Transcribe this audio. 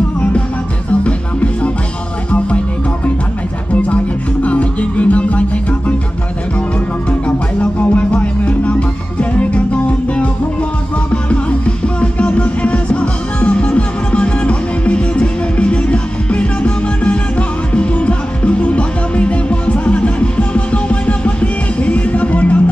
เจ็บสาวสวยน้ำไม่สาวไตอะไรเอาไปนี่ก็ไม่ทันไม่ใช่ผู้ชาย ยิ่งคือน้ำลายแค่กาบังกันเลยแต่ก็รถลำไปกับไฟแล้วก็ไว้ไฟเหมือนน้ำมันเจอกันตรงเดียวคงวอดว่ามา เหมือนกับนักแอร์ชาลาปังกันมันแน่นอนไม่มีจืดชืดไม่มียืดยามีน้ำน้ำมันแน่นอนทุกทุกชาทุกทุกตอนจะมีแต่ความสะใจแล้วมาต้องไว้นะคนนี้พี่จะพ้นน้ำ